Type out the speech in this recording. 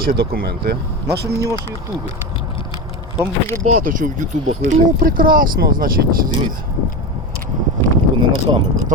Документи. Наші мені ваші ютуби? Там дуже багато чого в ютубах лежить. Ну, прекрасно, значить. Дивіться. Вони на камеру.